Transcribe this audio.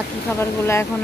বাকি খাবারগুলো এখন।